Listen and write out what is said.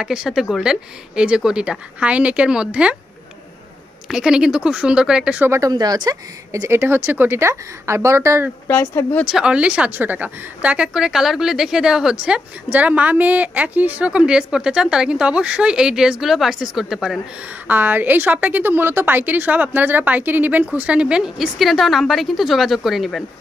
ব্ল্যাকের সাথে গোল্ডেন। এই যে কোটিটা হাই নেকের মধ্যে, এখানে কিন্তু খুব সুন্দর করে একটা শোবাটম দেওয়া আছে। এই যে এটা হচ্ছে কোটিটা, আর বড়টার প্রাইস থাকবে হচ্ছে অনলি 700 টাকা। তো এক এক করে কালারগুলো দেখিয়ে দেওয়া হচ্ছে। যারা মা মেয়ে একই রকম ড্রেস পরতে চান তারা কিন্তু অবশ্যই এই ড্রেসগুলো পারচেস করতে পারেন। আর এই শপটা কিন্তু মূলত পাইকারি শপ, আপনারা যারা পাইকারি নেবেন, খুচরা নেবেন, স্ক্রিনে দেওয়া নাম্বারে কিন্তু যোগাযোগ করে নেবেন।